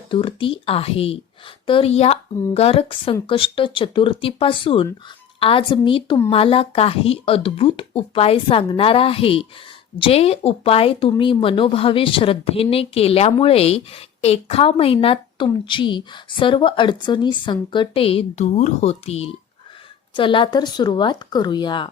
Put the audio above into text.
चतुर्थी आहे. तर या अंगारक संकष्ट चतुर्थीपासून आज मी तुम्हाला काही अद्भुत उपाय सांगणार आहे, जे उपाय तुम्ही मनोभावे श्रद्धेने केल्यामुळे एका महिन्यात तुमची सर्व अडचणी, संकटे दूर होतील. चला तर सुरुवात करूया.